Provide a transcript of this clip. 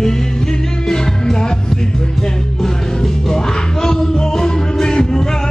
Not sleeping at night. I don't want to be right.